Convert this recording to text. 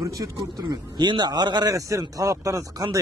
Бірінші рет көріп тұрмын мен. Енді ары қарайғы сіздердің талаптарыңыз қандай?